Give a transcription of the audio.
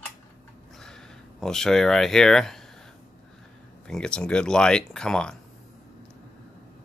We'll show you right here. If we can get some good light. Come on.